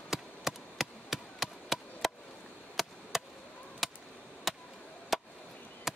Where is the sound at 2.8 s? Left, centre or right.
Centre.